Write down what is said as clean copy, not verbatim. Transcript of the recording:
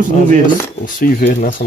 No verde, né? O fio verde nessa.